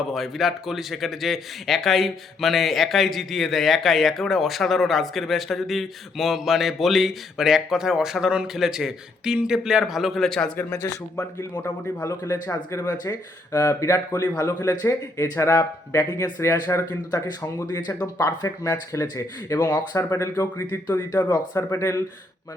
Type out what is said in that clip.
হয়। বিরাট কোহলি সেখানে যে একাই, মানে একাই জিতিয়ে দেয়, একাই একেবারে অসাধারণ। আজকের ম্যাচটা যদি মানে বলি, মানে এক কথায় অসাধারণ খেলেছে। তিনটে প্লেয়ার ভালো খেলেছে আজকের ম্যাচে। শুভমান গিল মোটামুটি ভালো খেলেছে আজকের ম্যাচে, বিরাট কোহলি ভালো খেলেছে, এছাড়া ব্যাটিংয়ে শ্রেয়াস আয়ার কিন্তু তাকে সঙ্গ দিয়েছে, একদম পারফেক্ট ম্যাচ খেলেছে। এবং অক্ষর প্যাটেলকেও কৃতিত্ব দিতে হবে। অক্ষর প্যাটেল মানে।